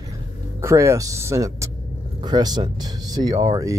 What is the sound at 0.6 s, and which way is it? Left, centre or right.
Speech, centre.